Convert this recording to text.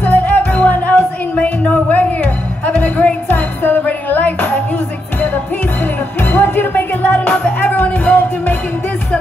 To let everyone else in Maine know we're here having a great time celebrating life and music together peacefully. We want you to make it loud enough for everyone involved in making this.